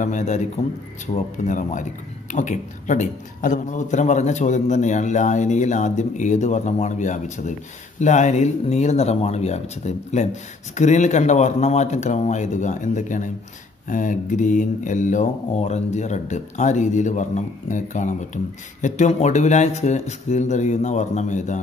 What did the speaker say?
ഏതായിരിക്കും? ചുവപ്പ് നിറമായിരിക്കും. Okay, ready. അത് നമ്മൾ ഉത്തരം പറഞ്ഞ ചോദ്യം തന്നെയാണ്. ലായനിയിൽ ആദ്യം ഏത് വർണ്ണമാണ് വ്യാപിച്ചത്? ലായനിയിൽ നീല നിറമാണ് വ്യാപിച്ചത് അല്ലേ? സ്ക്രീനിൽ കണ്ട വർണ്ണമാറ്റം ക്രമമായി എഴുതുക. എന്തൊക്കെയാണ്? Green, yellow, orange, red. ആ രീതിയിൽ വർണ്ണം ഇങ്ങനെ കാണാൻ പറ്റും. ഏറ്റവും ഒടുവിലായി സ്ക്രീനിൽ തെളിയുന്ന വർണ്ണം ഏതാണ്?